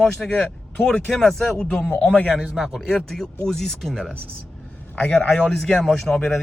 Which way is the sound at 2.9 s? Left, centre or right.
Centre.